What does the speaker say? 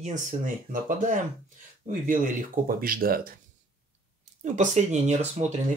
Единственный нападаем. Ну и белые легко побеждают. Ну и последний нерассмотренный.